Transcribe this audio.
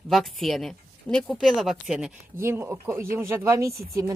Вакцини. Не купила вакцини. Їм вже 2 місяці.